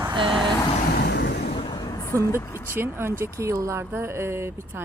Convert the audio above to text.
Fındık için önceki yıllarda bir tane.